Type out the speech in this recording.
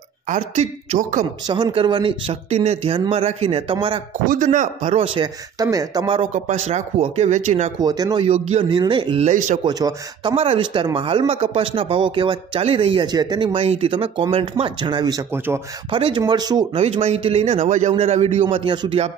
આર્થિક જોખમ સહન કરવાની શક્તિને ધ્યાનમાં રાખીને તમારા ખુદના ભરોસે તમે તમારો કપાસ રાખવો કે વેચી નાખવો તેનો યોગ્ય નિર્ણય લઈ શકો છો. તમારા વિસ્તારમાં હાલમાં કપાસના ભાવો કેવા ચાલી રહ્યા છે તેની માહિતી તમે કોમેન્ટમાં જણાવી શકો છો. ફરી જ મળશું નવી જ માહિતી લઈને નવા જ આવનારા વિડીયોમાં. ત્યાં સુધી આપ